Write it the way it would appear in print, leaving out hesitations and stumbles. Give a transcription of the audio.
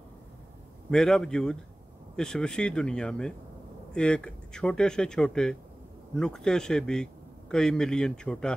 मेरा वजूद इस वसी दुनिया में एक छोटे से छोटे नुक्ते से भी कई मिलियन छोटा।